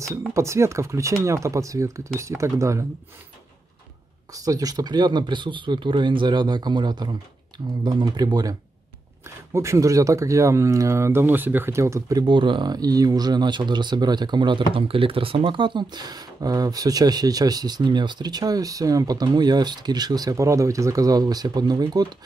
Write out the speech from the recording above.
Подсветка, включение автоподсветки, то есть и так далее. Кстати, что приятно, присутствует уровень заряда аккумулятора в данном приборе. В общем, друзья, так как я давно себе хотел этот прибор и уже начал даже собирать аккумулятор там к электросамокату, все чаще и чаще с ними я встречаюсь, потому я все-таки решил себя порадовать и заказал его себе под Новый год.